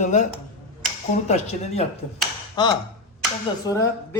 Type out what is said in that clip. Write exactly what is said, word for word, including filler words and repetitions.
Konut aşçılığını yaptım. Ha. Ondan sonra.